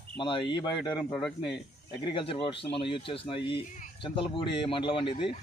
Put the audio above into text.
మన ఈ బయోటెరియం ప్రోడక్ట్ని అగ్రికల్చర్ ప్రొడక్ట్స్ని మనం యూజ్ చేసిన ఈ చింతలపూడి మండలం అండి ఇది.